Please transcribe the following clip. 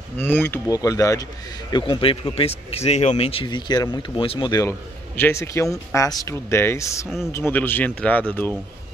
Muito boa qualidade. Eu comprei porque eu pesquisei realmente e vi que era muito bom esse modelo. Já esse aqui é um Astro 10, um dos modelos de entrada do